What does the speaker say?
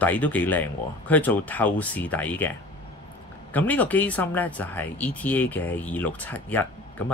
底都幾靚喎，佢係做透視底嘅。咁呢個機芯呢，就係 ETA 嘅2671，咁啊。